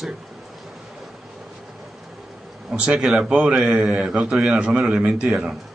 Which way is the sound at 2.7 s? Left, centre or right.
Centre.